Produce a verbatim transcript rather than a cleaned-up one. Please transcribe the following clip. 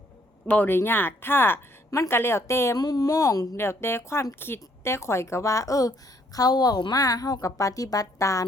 เว้าได้ยาก ถ้ามันก็แล้วแต่มุมมอง แล้วแต่ความคิด แต่ข้อยก็ว่า เออ เขาเว้ามาเราก็ปฏิบัติตาม